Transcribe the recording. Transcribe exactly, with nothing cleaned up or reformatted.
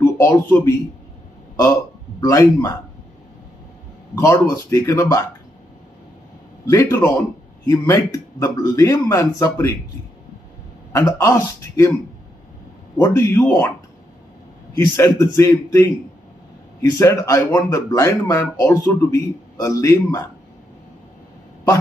To also be a blind man. God was taken aback. Later on, he met the lame man separately and asked him, "What do you want?" He said the same thing. He said, "I want the blind man also to be a lame man."